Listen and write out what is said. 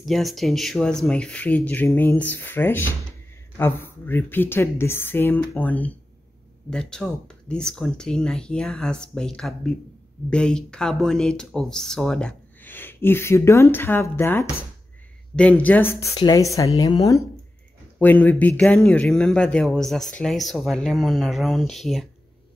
Just ensures my fridge remains fresh. I've repeated the same on the top. This container here has bicarbonate of soda. If you don't have that, then just slice a lemon. When we began, you remember there was a slice of a lemon around here.